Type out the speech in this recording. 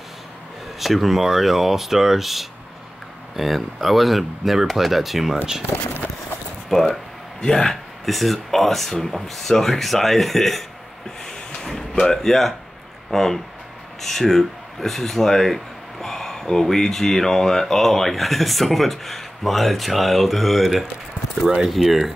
Super Mario All-Stars, and I wasn't never played that too much, but yeah, this is awesome. I'm so excited. But yeah, shoot, this is like Luigi and all that. Oh my god, there's so much my childhood right here.